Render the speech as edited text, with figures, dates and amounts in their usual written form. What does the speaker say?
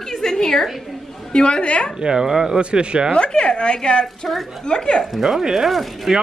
In here. You want that? Yeah, well, let's get a shot. Look at, I got turkey. Look at. Oh yeah.